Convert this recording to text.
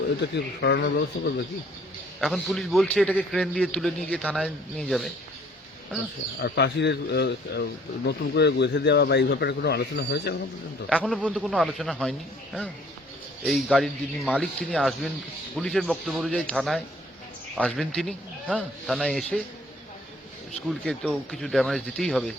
এটা কি সরানোর ব্যবস্থা করবে কি? এখন পুলিশ বলছে এটাকে ক্রেন দিয়ে তুলে নিয়ে গিয়ে থানায় নিয়ে যাবে। আচ্ছা, আর প্রাচীরের নতুন করে গেঁথে দেওয়া বা এই ব্যাপারে কোনো আলোচনা হয়েছে এখনো পর্যন্ত? এখনো পর্যন্ত কোনো আলোচনা হয়নি। হ্যাঁ, এই গাড়ির যিনি মালিক তিনি আসবেন, পুলিশের বক্তব্য অনুযায়ী থানায় আসবেন তিনি। হ্যাঁ, থানায় এসে স্কুলকে তো কিছু ড্যামেজ দিতেই হবে।